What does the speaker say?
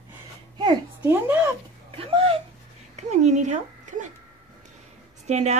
Here, stand up. Come on. Come on, you need help? Come on. Stand up.